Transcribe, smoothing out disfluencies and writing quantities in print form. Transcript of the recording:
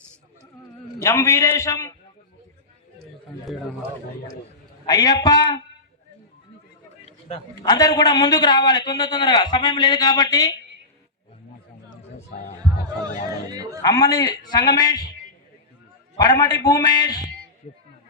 ఎం వీరేశం, అయ్యప్ప, అందరూ కూడా ముందుకు రావాలి తొందర తొందరగా, సమయం లేదు కాబట్టి. అమ్మని సంగమేష్, పడమటి భూమేష్.